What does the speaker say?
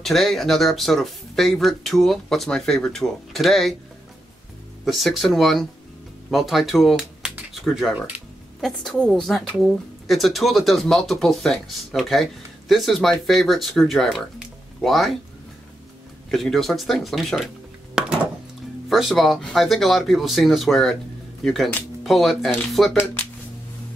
Today, another episode of Favorite Tool. What's my favorite tool? Today, the 6-in-1 multi-tool screwdriver. That's tools, not tool. It's a tool that does multiple things, okay? This is my favorite screwdriver. Why? Because you can do all sorts of things. Let me show you. First of all, I think a lot of people have seen this where you can pull it and flip it.